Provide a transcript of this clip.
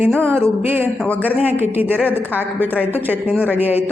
ರುಬ್ಬಿ ಒಗ್ಗರಣೆ ಹಾಕಿ ಇಟ್ಟಿದ್ದಾರೆ, ಅದಕ್ಕೆ ಹಾಕಿಬಿಟ್ರಾಯ್ತು, ಚಟ್ನಿನೂ ರೆಡಿ ಆಯಿತು.